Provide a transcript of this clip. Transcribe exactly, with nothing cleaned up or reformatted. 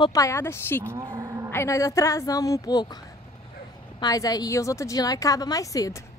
Roupaiada chique. Aí nós atrasamos um pouco. Mas aí os outros dias nós acaba mais cedo.